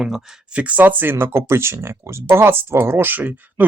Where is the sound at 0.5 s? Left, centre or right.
Right.